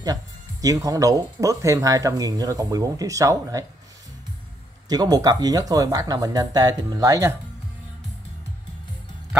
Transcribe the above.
Nha. Chuyển khoản đủ bớt thêm 200.000 nữa là còn 14,6 triệu đấy. Chỉ có một cặp duy nhất thôi, bác nào mình nhanh tay thì mình lấy nha.